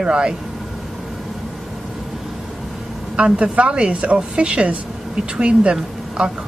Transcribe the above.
And the valleys or fissures between them are